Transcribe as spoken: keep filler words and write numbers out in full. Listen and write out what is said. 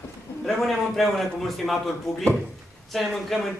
Rămânem împreună cu mult stimatul public, să ne mâncăm în